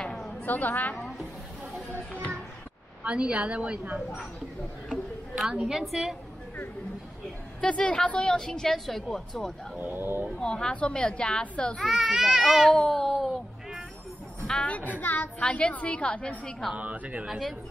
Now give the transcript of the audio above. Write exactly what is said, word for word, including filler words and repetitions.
手走开。好，你等下再喂它。好，你先吃。这是他说用新鲜水果做的。哦。哦，他说没有加色素之类的。哦。啊。好，你先吃一口，先吃一口。好，先给好，先。